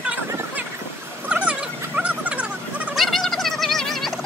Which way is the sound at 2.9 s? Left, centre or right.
Centre.